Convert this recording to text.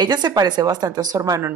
Ella se parece bastante a su hermano.